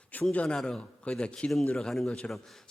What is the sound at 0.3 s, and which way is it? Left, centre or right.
A man's voice, centre.